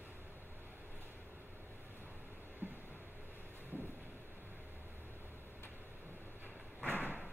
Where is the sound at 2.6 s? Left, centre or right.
Right.